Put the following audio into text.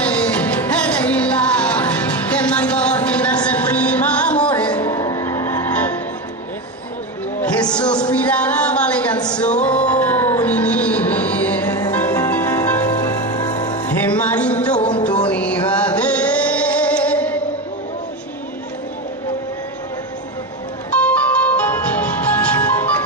Ed è là che mi ricordi verso il primo amore che sospirava le canzoni mie e m'arintontoniva te.